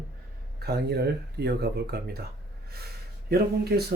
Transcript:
강의를 이어가 볼까 합니다. 여러분께서